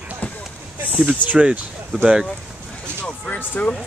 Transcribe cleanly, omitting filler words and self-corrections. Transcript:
Keep it straight, the back. You know French too?